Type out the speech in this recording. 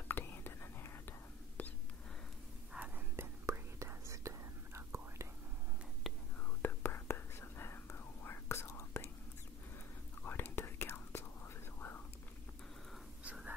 Obtained an inheritance, having been predestined according to the purpose of him who works all things according to the counsel of his will, so that.